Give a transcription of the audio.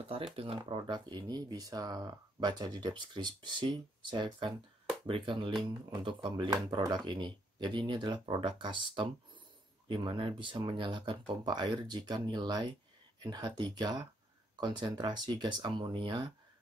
Tertarik dengan produk ini bisa baca di deskripsi, saya akan berikan link untuk pembelian produk ini. Jadi ini adalah produk custom di mana bisa menyalakan pompa air jika nilai NH3, konsentrasi gas amonia,